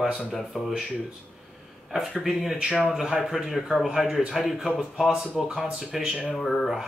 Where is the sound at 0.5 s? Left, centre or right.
Centre.